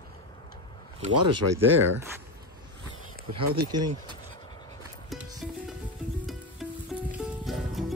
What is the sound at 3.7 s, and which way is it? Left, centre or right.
Speech, centre.